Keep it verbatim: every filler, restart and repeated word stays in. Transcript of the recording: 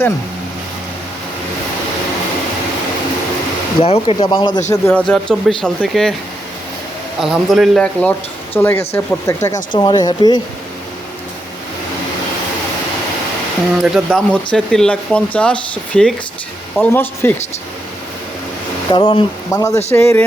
যাই হোক, এটা বাংলাদেশে দুই হাজার চব্বিশ সাল থেকে আলহামদুলিল্লাহ এক লট চলে গেছে, প্রত্যেকটা কাস্টমারই হ্যাপি। এটার দাম হচ্ছে তিন লাখ পঞ্চাশ, fixed, almost fixed, কারণ বাংলাদেশে এই।